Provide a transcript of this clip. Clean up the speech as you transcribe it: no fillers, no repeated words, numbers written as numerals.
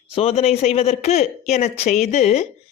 சோதனை செய்வதற்கு எனச் செய்து.